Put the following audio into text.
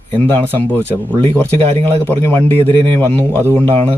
എന്താണ് സംഭവിച്ചത്? അപ്പോൾ പുള്ളി കുറച്ച് കാര്യങ്ങളൊക്കെ പറഞ്ഞു. വണ്ടി എതിരെ വന്നു, അതുകൊണ്ടാണ്.